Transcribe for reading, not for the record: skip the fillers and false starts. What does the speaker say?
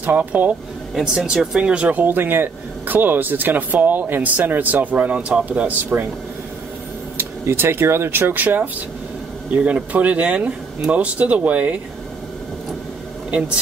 Top hole, and since your fingers are holding it closed, it's going to fall and center itself right on top of that spring. You take your other Chokeshaft, you're going to put it in most of the way until